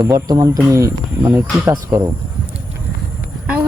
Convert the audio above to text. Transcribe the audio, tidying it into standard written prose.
বর্তমান তুমি মানে কি কাজ করো?